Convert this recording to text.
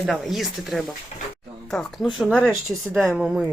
Давай, їсти треба. Так, ну що, нарешті сідаємо ми.